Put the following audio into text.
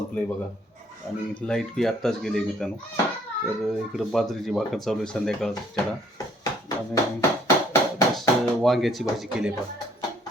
संपलंय बघा आणि लाईट बी आत्ताच गेले मित्रांनो. तर इकडं बाजरीची भाकर चालू आहे संध्याकाळच्याला आणि तसं वांग्याची भाजी केली आहे बघा.